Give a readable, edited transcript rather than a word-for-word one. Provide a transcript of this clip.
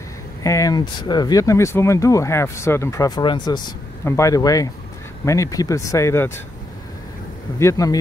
And Vietnamese women do have certain preferences. And by the way, many people say that Vietnamese